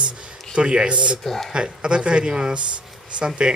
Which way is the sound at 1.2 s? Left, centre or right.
Centre.